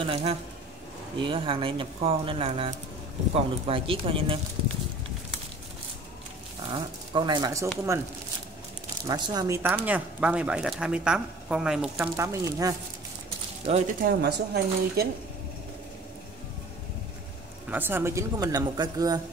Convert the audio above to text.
Này ha. Thì hàng này em nhập kho nên là cũng còn được vài chiếc thôi nha anh em. Đó, con này mã số của mình mã số 28 nha, 37-28, con này 180.000 ha. Rồi tiếp theo mã số 29. Mã số 29 của mình là một cây cưa.